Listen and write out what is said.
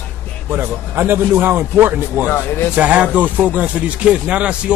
Whatever. I never knew how important it was to have those programs for these kids. Now that I see